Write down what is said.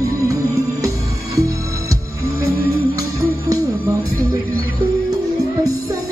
នឹងធ្វើបងភ្លេចពីបសិន។